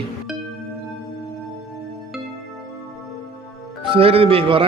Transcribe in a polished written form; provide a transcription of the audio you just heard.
சரி தம்பி, வரேன்.